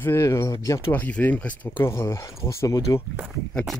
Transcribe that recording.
Je vais bientôt arriver, il me reste encore grosso modo un petit